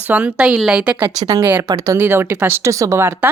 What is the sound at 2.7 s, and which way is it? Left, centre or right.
Speech, right.